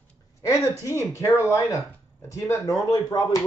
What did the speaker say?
And the team, Carolina, a team that normally probably